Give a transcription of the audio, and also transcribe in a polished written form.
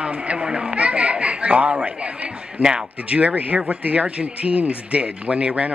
And we're not. We're below. All right. Now, did you ever hear what the Argentines did when they ran